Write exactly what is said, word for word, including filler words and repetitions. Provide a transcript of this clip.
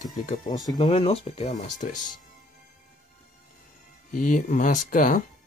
Multiplica por un signo menos, me queda más tres. Y más k.